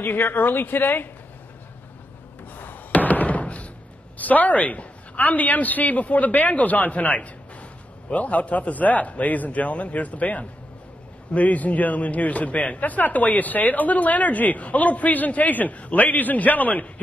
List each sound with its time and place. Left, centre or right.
0.0 s a woman's voice: left
2.5 s knock: left
4.2 s a man's voice: left